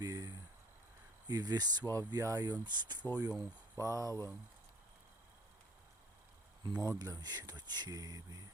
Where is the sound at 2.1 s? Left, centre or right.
Right.